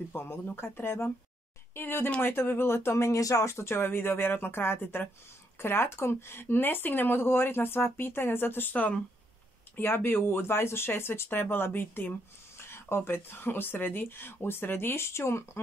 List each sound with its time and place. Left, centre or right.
0.1 s speech: left
3.4 s speech: left